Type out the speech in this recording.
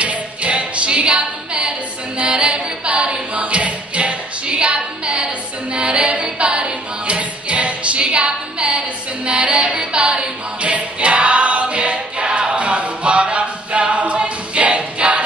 She got the medicine that everybody wants. She got the medicine that everybody wants. She got the medicine that everybody wants. Get gal, get gal, get.